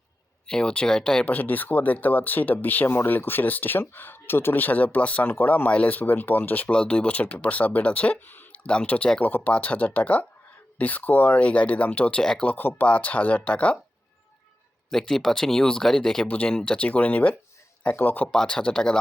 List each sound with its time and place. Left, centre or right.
0.4 s speech: centre
1.2 s speech: left
6.7 s speech: centre
8.6 s speech: centre
9.2 s speech: left
12.2 s speech: centre
12.5 s speech: left
14.8 s speech: centre
16.2 s speech: left
18.3 s speech: centre